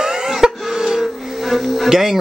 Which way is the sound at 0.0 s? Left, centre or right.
Centre.